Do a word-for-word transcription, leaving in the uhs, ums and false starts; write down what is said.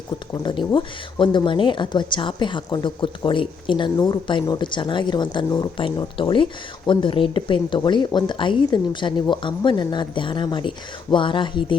ಕೂತ್ಕೊಂಡು ನೀವು ಒಂದು ಮಣೆ ಅಥವಾ ಚಾಪೆ ಹಾಕ್ಕೊಂಡು ಕೂತ್ಕೊಳ್ಳಿ. ಇನ್ನು ನೂರು ರೂಪಾಯಿ ನೋಟು, ಚೆನ್ನಾಗಿರುವಂಥ ನೂರು ರೂಪಾಯಿ ನೋಟ್ ತೊಗೊಳ್ಳಿ, ಒಂದು ರೆಡ್ ಪೆನ್ ತೊಗೊಳ್ಳಿ. ಒಂದು ಐದು ನಿಮಿಷ ನೀವು ಅಮ್ಮನನ್ನು ಧ್ಯಾನ ಮಾಡಿ. ವಾರಾಹಿ.